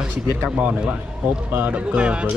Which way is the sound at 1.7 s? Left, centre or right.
Right.